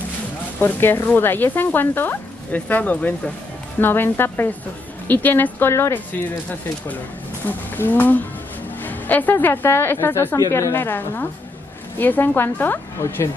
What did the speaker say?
Porque es ruda. ¿Y esa en cuánto? Está a 90. 90 pesos. ¿Y tienes colores? Sí, de esas sí hay colores. Ok. Estas de acá, estas dos son pierneras, ¿no? ¿Y esa en cuánto? 80.